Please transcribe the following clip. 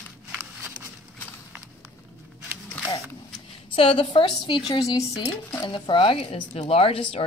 All right. So the first features you see in the frog is the largest